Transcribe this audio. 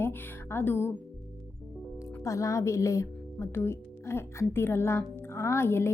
ಅದು ಪಲಾವ್ ಎಲೆ ಮತ್ತು ಅಂತೀರಲ್ಲ, ಆ ಎಲೆ.